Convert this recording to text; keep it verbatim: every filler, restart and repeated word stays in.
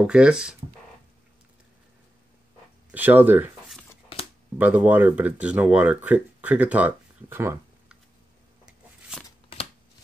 Focus. Shelter. By the water, but it, there's no water. Crick, Kricketot. Come on.